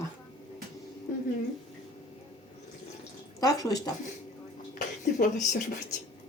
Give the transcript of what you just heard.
Угу. Так, що ось так. Не можна сьорбати.